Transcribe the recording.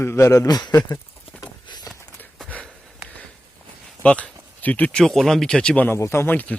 Verelim. Bak sütü çok olan bir keçi bana bul. Tamam, hangisini?